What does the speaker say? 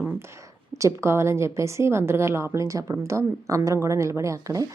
చెప్పుకోవాలని చెప్పేసి పంతులు గారు లోపల నుంచి చెప్పడంతో అందరం కూడా నిలబడి అక్కడే.